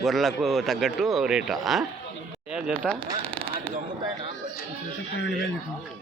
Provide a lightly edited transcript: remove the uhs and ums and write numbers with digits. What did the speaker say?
గొర్రెలకు తగ్గట్టు రేటు. ఏ జత?